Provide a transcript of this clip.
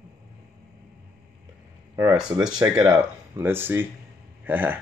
Alright, so let's check it out. Let's see.